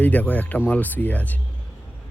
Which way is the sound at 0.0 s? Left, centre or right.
Centre.